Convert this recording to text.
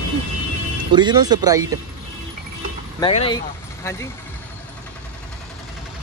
Original Sprite. میں کہندا ہاں جی۔